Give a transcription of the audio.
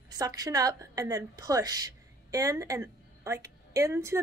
Suction up and then push in and like into the